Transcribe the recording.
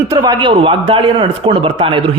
ನಿರಂತರವಾಗಿ ಅವರು ವಾಗ್ದಾಳಿಯನ್ನು ನಡೆಸ್ಕೊಂಡು ಬರ್ತಾನೆ ಇದ್ರು.